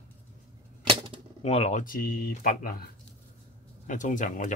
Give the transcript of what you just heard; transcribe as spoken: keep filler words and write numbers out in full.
我攞支筆啦，通常我就。